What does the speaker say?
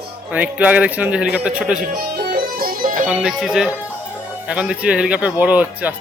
মানে একটু আগে দেখছিলাম যে হেলিকপ্টার ছোটো ছিল, এখন দেখছি যে হেলিকপ্টার বড় হচ্ছে।